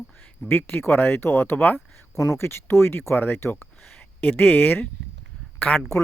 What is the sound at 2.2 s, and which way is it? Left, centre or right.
Speech, left.